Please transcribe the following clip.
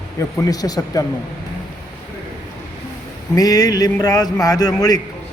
1997. मी Limraj Mahadev Mulik.